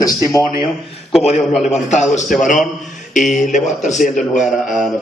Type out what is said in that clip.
Testimonio, como Dios lo ha levantado este varón, y le voy a estar cediendo el lugar a